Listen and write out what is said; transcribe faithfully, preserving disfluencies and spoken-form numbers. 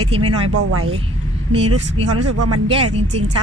ที่แม่น้อยบ่ไหว มีรู้สึกมีความรู้สึกว่ามันแย่จริงๆเช้า